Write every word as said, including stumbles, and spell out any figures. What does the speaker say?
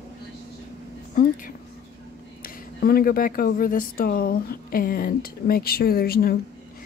Okay. I'm gonna go back over this doll and make sure there's no